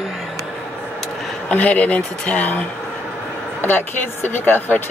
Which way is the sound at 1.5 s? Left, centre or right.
Left.